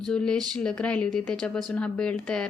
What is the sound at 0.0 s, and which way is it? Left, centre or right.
A woman's voice, centre.